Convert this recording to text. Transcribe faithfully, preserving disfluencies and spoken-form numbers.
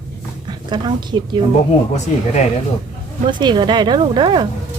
กำลังคิดอยู่ บ่ฮู้บ่ซี่ก็ได้เด้อลูก บ่สี่ก็ได้เด้อลูกเด้อ